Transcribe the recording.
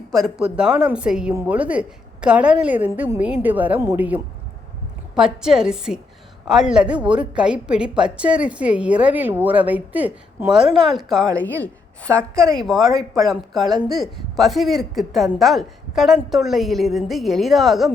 பருப்பு தானம் செய்யும் பொழுது கடனிலிருந்து மீண்டு வர முடியும். பச்சரிசி அல்லது ஒரு கைப்பிடி பச்சரிசியை இரவில் ஊற வைத்து மறுநாள் காலையில் சர்க்கரை வாழைப்பழம் கலந்து பசுவிற்கு தந்தால் கடன் தொல்லையிலிருந்து எளிதாக.